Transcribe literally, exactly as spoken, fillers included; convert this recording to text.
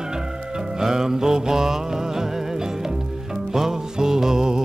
And the white buffalo.